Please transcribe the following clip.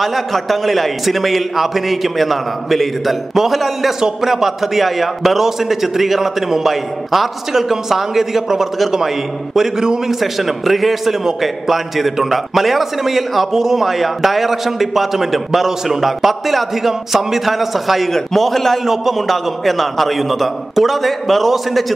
പല ഘട്ടങ്ങളിലായി സിനിമയിൽ അഭിനയിക്കും എന്നാണ് വിലയിരുത്തൽ. മോഹൻലാലിന്റെ സ്വപ്ന പദ്ധതിയായ ബറോസിന്റെ ചിത്രീകരണത്തിന് മുമ്പായി ആർട്ടിസ്റ്റുകൾക്കും സാങ്കേതിക പ്രവർത്തകർക്കുമായി ഒരു ഗ്രൂമിംഗ് സെഷനും റിഹേഴ്സലും ഒക്കെ പ്ലാൻ ചെയ്തിട്ടുണ്ട്. മലയാള സിനിമയിൽ അപൂർവമായ ഡയറക്ഷൻ ഡിപ്പാർട്ട്മെന്റും ബറോസിലുണ്ടാകും. 10-ലധികം സംവിധാന സഹായികൾ മോഹൻലാലിനൊപ്പമുണ്ടാകും എന്നാണ് അറിയുന്നത്. കൂടാതെ ബറോസിന്റെ